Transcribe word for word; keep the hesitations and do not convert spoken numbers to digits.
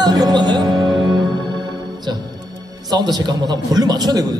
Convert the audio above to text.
이거 맞나요? 자, 사운드 체크 한번 하고 볼륨 맞춰야 되거든요.